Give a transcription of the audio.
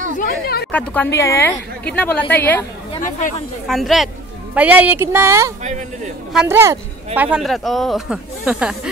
का दुकान भी आया है। कितना बोला था ये? 100। भैया, ये कितना है? 100, 500। ओ।